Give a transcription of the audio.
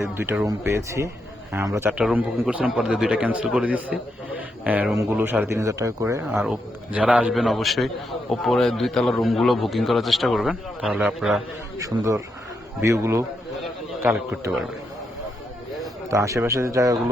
দুইটা রুম পেয়েছি। হ্যাঁ, আমরা চারটা রুম বুকিং করছিলাম, পরে দুইটা ক্যান্সেল করে দিচ্ছি। রুমগুলো 3500 টাকা করে। আর যারা আসবেন অবশ্যই ওপরে দুইতলা রুমগুলো বুকিং করার চেষ্টা করবেন, তাহলে আপনারা সুন্দর ভিউগুলো কালেক্ট করতে পারবেন। তো আশেপাশের জায়গাগুলো।